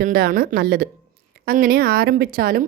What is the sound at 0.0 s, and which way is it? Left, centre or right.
A woman's voice, right.